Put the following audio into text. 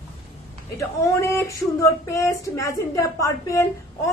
এটা অনেক সুন্দর paste magenta purple.